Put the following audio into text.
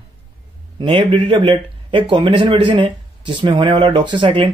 नेब DT tablet एक combination medicine है जिसमें होने वाला डॉक्सीसाइक्लिन।